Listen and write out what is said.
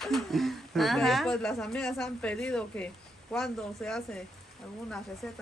Ajá. Pues las amigas han pedido que cuando se hace alguna receta.